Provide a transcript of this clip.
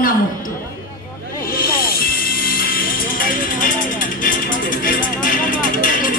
মুক্ত।